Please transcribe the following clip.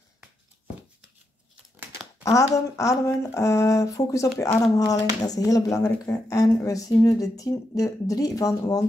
Ademen, focus op je ademhaling, dat is een hele belangrijke. En we zien nu de 3 van Wands.